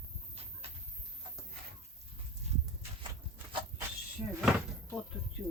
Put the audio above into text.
Şöyle oturtuyorum.